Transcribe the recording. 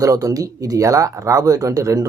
మొదలవుతుంది. ఇది ఎలా రాబోయేటువంటి 2